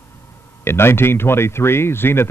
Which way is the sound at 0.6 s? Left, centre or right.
Left.